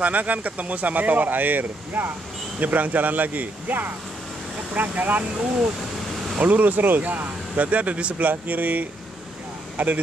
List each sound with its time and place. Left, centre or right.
0.0 s speech: right
6.4 s speech: right
8.3 s speech: right